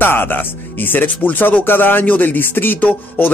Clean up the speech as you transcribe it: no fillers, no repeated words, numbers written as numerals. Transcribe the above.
Y ser expulsado cada año del distrito o